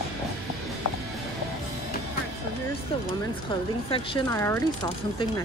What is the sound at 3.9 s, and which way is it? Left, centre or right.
Speech, centre.